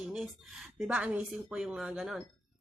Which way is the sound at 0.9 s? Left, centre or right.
Right.